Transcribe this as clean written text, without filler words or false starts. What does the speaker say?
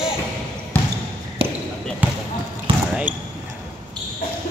Alright.